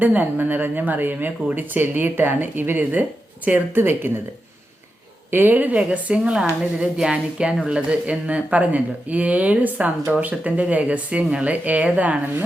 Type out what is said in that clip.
നന്മ നിറഞ്ഞ മറിയമേ കൂടി ചൊല്ലിയിട്ടാണ് ഇവരിത് ചേർത്ത് വെക്കുന്നത്. 7 രഹസ്യങ്ങളാണ് ഇതിൽ ധ്യാനിക്കാനുള്ളത് എന്ന് പറഞ്ഞല്ലോ. 7 സന്തോഷത്തിന്റെ രഹസ്യങ്ങൾ ഏതാണെന്ന്